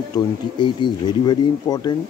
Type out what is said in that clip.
28 is very very important.